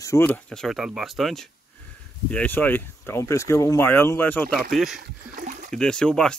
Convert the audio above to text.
Suda, tinha soltado bastante. E é isso aí. Então pesquei o amarelo, não vai soltar peixe. E desceu bastante.